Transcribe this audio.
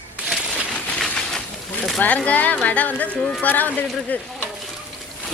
இப்போ பாருங்க, வடை வந்து சூப்பராக வந்துக்கிட்டு இருக்கு.